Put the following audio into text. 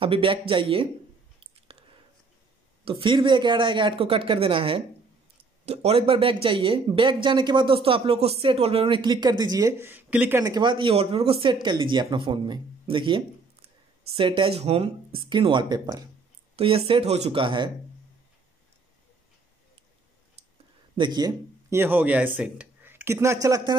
अभी बैक जाइए, तो फिर भी एक ऐड आएगा, ऐड को कट कर देना है। तो और एक बार बैक जाइए। बैक जाने के बाद दोस्तों आप लोगों को सेट वॉलपेपर में क्लिक कर दीजिए। क्लिक करने के बाद ये वॉलपेपर को सेट कर लीजिए अपना फ़ोन में। देखिए set as home screen wallpaper, तो ये सेट हो चुका है। देखिए ये हो गया है सेट। कितना अच्छा लगता है।